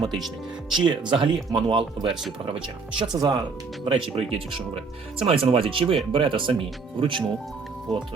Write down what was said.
Автоматичний, чи взагалі manual версію програвача. Що це за речі, про які я тільки що говорив? Це мається на увазі, чи ви берете самі вручну, от.